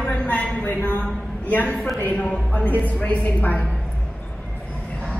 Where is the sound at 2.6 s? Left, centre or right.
Left.